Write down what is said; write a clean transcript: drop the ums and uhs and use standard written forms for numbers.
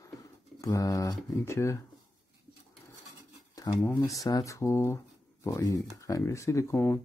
و اینکه تمام سطح رو با این خمیر سیلیکون.